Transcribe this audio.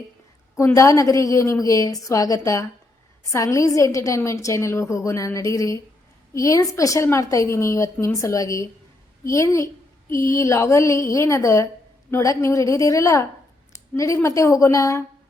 ಕುಂದಾನಗರಿಗೆ ನಿಮಗೆ ಸ್ವಾಗತ. ಸಾಂಗ್ಲೀಸ್ entertainment channel ಒಳಗೆ ಹೋಗೋಣ ನಡೀರಿ. ಏನು ಸ್ಪೆಷಲ್ ಮಾಡ್ತಾಯಿದ್ದೀನಿ ಇವತ್ತು ನಿಮ್ಮ ಸಲುವಾಗಿ? ಏನು ಈ ಲಾಗಲ್ಲಿ ಏನದ ನೋಡಕ್ಕೆ ನೀವು ರೆಡಿ ಇದೀರಲ್ಲ? ನಡೀರಿ, ಮತ್ತೆ ಹೋಗೋಣ.